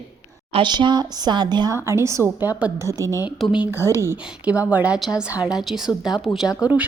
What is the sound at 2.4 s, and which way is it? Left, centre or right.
Speech, right.